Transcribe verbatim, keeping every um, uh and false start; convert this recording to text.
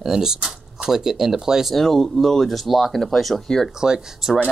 And then just click it into place, and it'll literally just lock into place. You'll hear it click. So right now,